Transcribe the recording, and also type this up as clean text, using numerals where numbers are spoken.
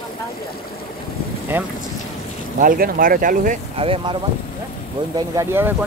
એમ માલ કે મારો ચાલુ છે? આવે મારો માલ? ગોવિંદભાઈની ગાડી આવે કોણ?